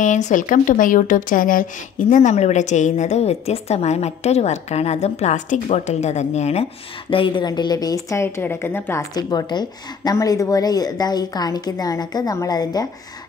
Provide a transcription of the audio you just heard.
Friends, welcome to my YouTube channel. ഇന്ന് നമ്മളിവിടെ ചെയ്യുന്നത് വ്യത്യസ്തമായ മറ്റൊരു വർക്കാണ്. അതും പ്ലാസ്റ്റിക് ബോട്ടിലിന്റെ തന്നെയാണ്. ഇതാ ഇത് കണ്ടില്ലേ, വേസ്റ്റായിട്ട് കിടക്കുന്ന പ്ലാസ്റ്റിക് ബോട്ടിൽ നമ്മൾ ഇതുപോലെ ഇതാ ഈ കാണിക്കുന്ന കണക്ക് നമ്മളതിന്റെ